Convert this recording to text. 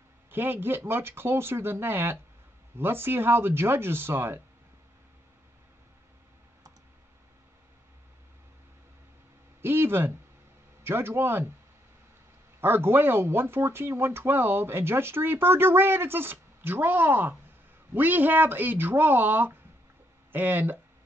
Can't get much closer than that. Let's see how the judges saw it. Even. Judge 1. Arguello 114-112, and Judge 3 for Duran. It's a draw. We have a draw, and